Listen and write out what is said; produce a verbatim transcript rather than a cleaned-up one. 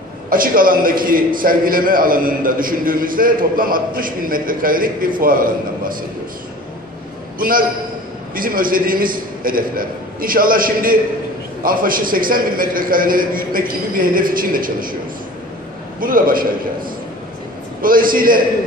Açık alandaki sergileme alanında düşündüğümüzde toplam altmış bin metrekarelik bir fuar alanından bahsediyoruz. Bunlar bizim özlediğimiz hedefler. İnşallah şimdi ANFAŞ'ı seksen bin metrekarelere büyütmek gibi bir hedef için de çalışıyoruz. Bunu da başaracağız. Dolayısıyla